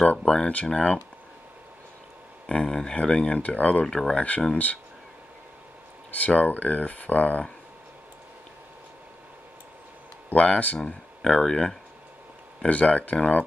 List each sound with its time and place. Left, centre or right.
0.2 s speech: centre
2.4 s speech: centre
3.8 s speech: centre
4.1 s speech: left
6.1 s speech: left
10.3 s speech: left
12.6 s speech: left